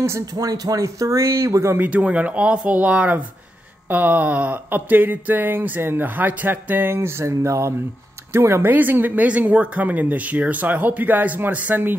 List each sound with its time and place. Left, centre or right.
0.2 s speech: right
1.8 s speech: right
3.9 s a sound: right
8.3 s speech: right
8.6 s speech: right